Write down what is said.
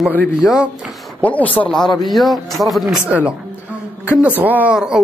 المغربية والأسر العربية تعرف هذه المسألة. كنا صغار.